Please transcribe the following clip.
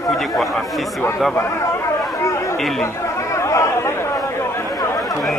Kuje kwa afisi wa gavana ili.